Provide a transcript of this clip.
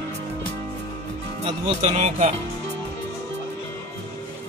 अद्भुत अनोखा।